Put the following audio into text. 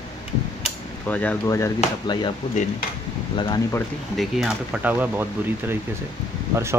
तो 1000-2000 की सप्लाई आपको देनी लगानी पड़ती। देखिए यहाँ पे फटा हुआ है बहुत बुरी तरीके से और।